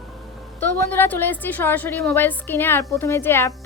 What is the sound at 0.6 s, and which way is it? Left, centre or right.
Speech, centre.